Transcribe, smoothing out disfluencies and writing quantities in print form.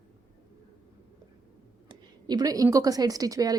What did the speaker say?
ఇప్పుడు ఇంకొక side stitch వేయాలి.